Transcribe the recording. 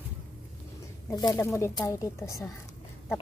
Nagdadamo din tayo dito sa